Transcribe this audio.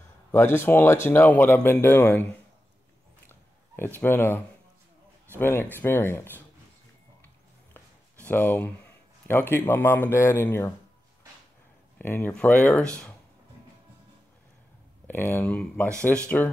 But I just want to let you know what I've been doing. It's been an experience. So y'all keep my mom and dad in your prayers, and my sister.